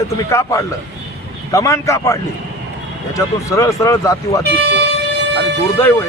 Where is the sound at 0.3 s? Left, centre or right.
Centre.